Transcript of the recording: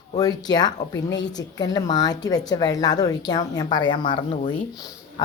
ഒഴിക്കുക. പിന്നെ ഈ ചിക്കനിൽ മാറ്റി വെച്ച വെള്ളം അത് ഒഴിക്കാൻ ഞാൻ പറയാൻ മറന്നുപോയി.